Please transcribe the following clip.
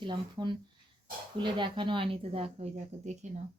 Phone খুলে দেখানো হয়নি, তো দেখো, এই দেখো, দেখে নাও।